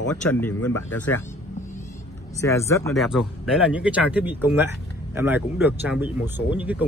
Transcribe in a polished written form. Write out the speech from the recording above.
Có trần thì nguyên bản theo xe. Xe rất là đẹp rồi. Đấy là những cái trang thiết bị công nghệ. Em này cũng được trang bị một số những cái công.